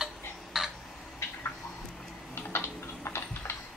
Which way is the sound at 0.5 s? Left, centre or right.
Centre.